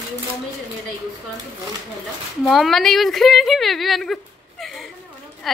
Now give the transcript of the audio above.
New mom ହେଇଛନ୍ତି, ଏଇଟା use କରନ୍ତୁ, ବହୁତ ଭଲ। ମମ୍ ମାନେ ୟୁଜ୍ କରିବେନି, ବେବି ମାନଙ୍କୁ।